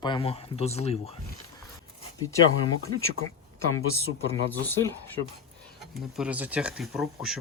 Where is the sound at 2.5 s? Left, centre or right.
Left.